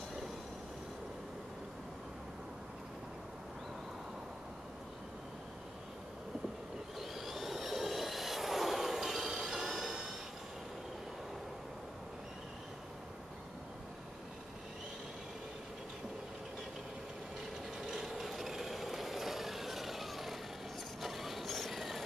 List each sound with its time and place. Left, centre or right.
7.0 s vehicle: centre
17.7 s vehicle: centre
21.0 s train: centre